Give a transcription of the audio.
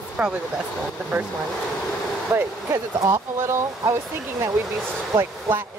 It's probably the best one, the first one. But because it's off a little, I was thinking that we'd be like flat.